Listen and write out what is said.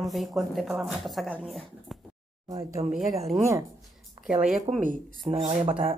Vamos ver em quanto tempo ela mata essa galinha. Olha, tomei a galinha, porque ela ia comer. Senão ela ia botar.